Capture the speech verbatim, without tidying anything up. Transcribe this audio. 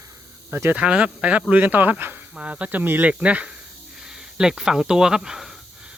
เราเจอทางแล้วครับ ไปครับ ลุยกันต่อครับ มาก็จะมีเหล็กนะ เหล็กฝังตัวครับ